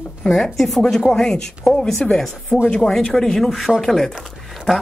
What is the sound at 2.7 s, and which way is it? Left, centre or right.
Speech, centre.